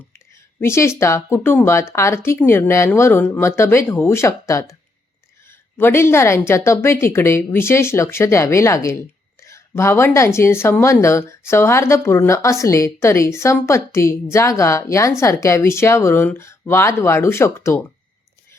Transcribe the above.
विशेषतः कुटुंबात आर्थिक निर्णयांवरून मतभेद होऊ शकतात. वडीलधाऱ्यांच्या तब्येतीकडे विशेष लक्ष द्यावे लागेल. भावंडांशी संबंध सौहार्दपूर्ण असले तरी संपत्ती, जागा यांसारख्या विषयावरून वाद वाढू शकतो.